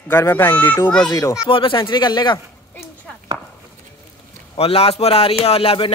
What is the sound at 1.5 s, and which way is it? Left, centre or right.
Speech, left.